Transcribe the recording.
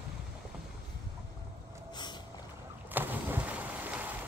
(no speech)